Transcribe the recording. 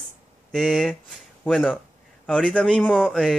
Bueno, ahorita mismo.